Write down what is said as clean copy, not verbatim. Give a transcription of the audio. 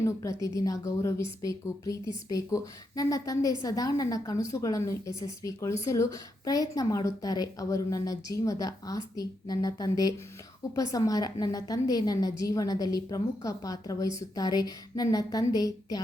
ಪ್ರತಿದಿನ ಗೌರವಿಸಬೇಕು, ಪ್ರೀತಿಸಬೇಕು. ನನ್ನ ತಂದೆ ಸದಾ ನನ್ನ ಕನಸುಗಳನ್ನು ಯಶಸ್ವಿಗೊಳಿಸಲು ಪ್ರಯತ್ನ ಮಾಡುತ್ತಾರೆ. ಅವರು ನನ್ನ ಜೀವನದ ಆಸ್ತಿ ನನ್ನ ತಂದೆ. ಉಪಸಂಹಾರ: ನನ್ನ ತಂದೆ ನನ್ನ ಜೀವನದಲ್ಲಿ ಪ್ರಮುಖ ಪಾತ್ರ ವಹಿಸುತ್ತಾರೆ. ನನ್ನ ತಂದೆ.